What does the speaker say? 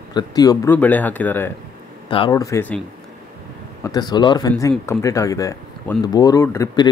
ಪ್ರತಿಯೊಬ್ಬರೂ ಬೆಳೆ ಹಾಕಿದ್ದಾರೆ. Tar road facing ಮತ್ತು solar fencing complete ಆಗಿದೆ. ಒಂದು ಬೋರು, ಡ್ರಿಪ್.